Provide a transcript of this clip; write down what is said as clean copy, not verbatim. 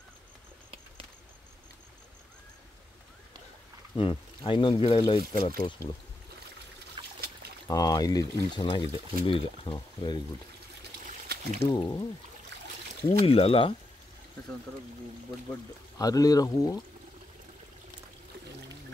ಹ್ಞೂ, ಇನ್ನೊಂದು ಗಿಡ ಎಲ್ಲ ಇತ್ತಲ್ಲ, ತೋರಿಸ್ಬಿಡು. ಹಾಂ, ಇಲ್ಲಿ ಚೆನ್ನಾಗಿದೆ, ಇಲ್ಲೂ ಇದೆ. ಹಾಂ, ವೆರಿ ಗುಡ್. ಇದು ಹೂ ಇಲ್ಲ ಅಲ್ಲ, ಒಂಥರ ಬಡ್ ಬಡ್ ಅರಳಿರೋ ಹೂವು.